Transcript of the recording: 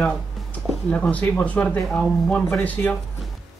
La conseguí por suerte a un buen precio.